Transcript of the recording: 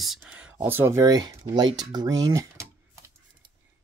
Also a very light green.